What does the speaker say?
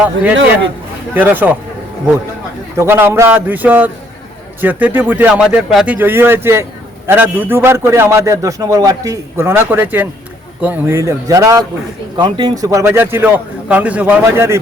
পেয়েছেন 1300 ভোট। তখন আমরা 276টি ভোটে আমাদের প্রার্থী জয়ী হয়েছে। এরা দুবার করে আমাদের 10 নম্বর ওয়ার্ডটি গণনা করেছেন। যারা কাউন্টিং সুপারভাইজার ছিল, কাউন্টিং সুপারভাইজার।